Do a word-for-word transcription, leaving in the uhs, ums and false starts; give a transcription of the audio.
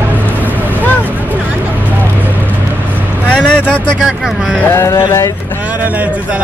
አይ light አጠቃቀም። ኧረ light። ኧረ light።